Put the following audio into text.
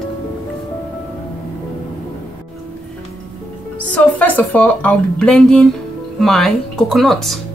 So first of all, I'll be blending my coconut.